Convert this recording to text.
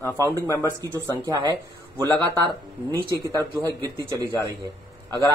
Founding members की जो संख्या है वो लगातार नीचे की तरफ जो है गिरती चली जा रही है। अगर